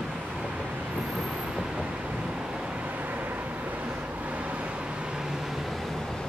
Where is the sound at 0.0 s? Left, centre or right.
Centre.